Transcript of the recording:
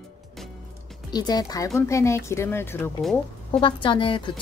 이제 달군 팬에 기름을 두르고 호박전을